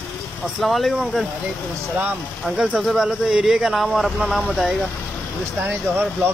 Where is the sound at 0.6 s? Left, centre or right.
Centre.